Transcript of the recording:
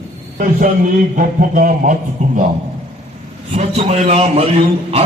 దేశాన్ని గొప్పగా మార్చుకుందాం. స్వచ్ఛమైన మరియు.